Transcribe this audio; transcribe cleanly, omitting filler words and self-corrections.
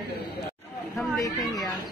हम देखेंगे आज।